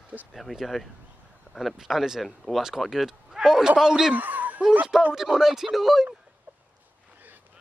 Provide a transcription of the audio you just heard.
There we go. And it's in. Oh, that's quite good. Oh, he's bowled him! Oh, he's bowled him on 89!